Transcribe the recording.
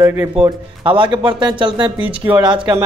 Report. अब आगे बढ़ते हैं, चलते हैं पिच की ओर। आज का।